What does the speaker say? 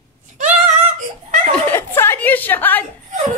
It's on you, Sean.